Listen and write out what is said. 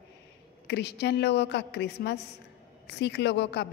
Christian लोगों का Christmas, Sikh लोगों का।